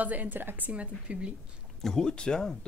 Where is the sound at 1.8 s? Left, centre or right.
Centre.